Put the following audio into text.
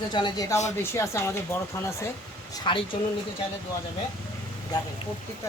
চান যে এটা আবার বেশি আছে, আমাদের বড় থান আছে, শাড়ির জন্য নিতে চাইলে দেওয়া যাবে। দেখেন প্রত্যেকটা।